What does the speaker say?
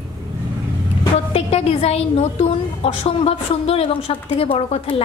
প্রত্যেকটা ডিজাইন নতুন, অসম্ভব সুন্দর এবং সবথেকে বড় কথা।